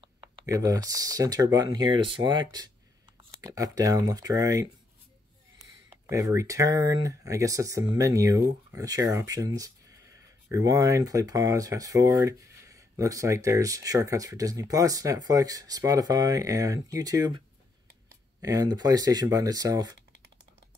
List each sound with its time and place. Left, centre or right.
0.0 s speech: centre
6.0 s speech: centre
18.4 s speech: centre